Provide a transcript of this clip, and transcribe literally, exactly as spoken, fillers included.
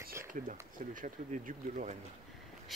Sierck-les-Bains, c'est le château des ducs de Lorraine.